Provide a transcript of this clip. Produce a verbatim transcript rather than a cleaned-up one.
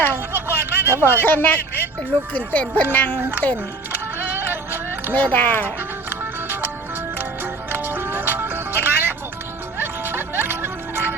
เขาบอกให้นักลุกขึ้นเต้นเพิ่นนั่งเต้น เมดา มันมาแล้ว